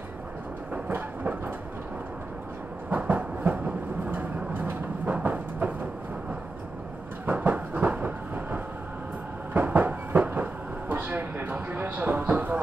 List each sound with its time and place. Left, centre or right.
0.8 s train: right
2.9 s train: right
7.2 s train: right